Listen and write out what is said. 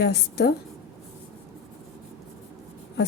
जास्त.